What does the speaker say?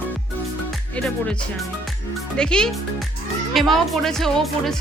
এটা পরেছি আমি, দেখি হেমাও পরেছে, ও পরেছে।